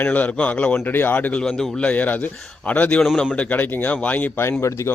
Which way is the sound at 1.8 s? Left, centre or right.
Left.